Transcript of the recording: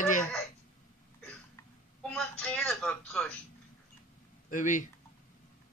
Kom naar Treden terug. Bij wie?